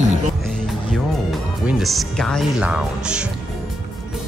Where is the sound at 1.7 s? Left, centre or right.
Centre.